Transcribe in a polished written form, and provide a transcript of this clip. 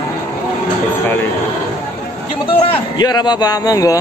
Mantap sekali. Ya ora apa-apa, monggo.